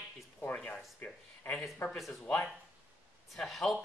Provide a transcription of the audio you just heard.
He's pouring out his Spirit. And his purpose is what? To help